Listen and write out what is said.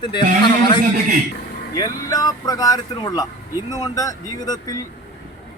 എത്ര വെറൈറ്റി, എല്ലാ പ്രകാരത്തിലുമുള്ള ഇന്നുകൊണ്ട് ജീവിതത്തിൽ.